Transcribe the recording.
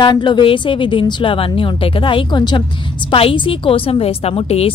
దాంట్లో వేసేవి దినుసులు అవన్నీ ఉంటాయి కదా, అవి కొంచెం స్పైసీ కోసం వేస్తాము, టేస్ట్.